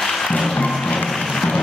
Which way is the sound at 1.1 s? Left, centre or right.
Centre.